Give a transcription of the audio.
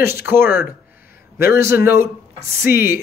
Finished chord. There is a note C.